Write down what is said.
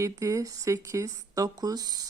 7, 8, 9.